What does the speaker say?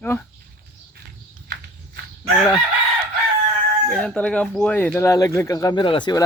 No? Wala. Ganyan talaga ang buhay eh. Nalalaglag ang camera kasi wala.